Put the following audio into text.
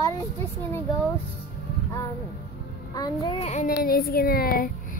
Water's just gonna go under, and then it's gonna.